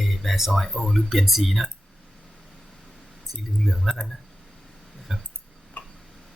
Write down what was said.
Bear Soil โอ้หรือเปลี่ยนสีนะ สีเหลืองๆแล้วกันนะครับ